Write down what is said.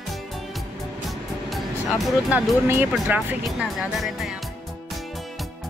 शाहपुर उतना दूर नहीं है, पर ट्रैफिक इतना ज़्यादा रहता है यहाँ पे।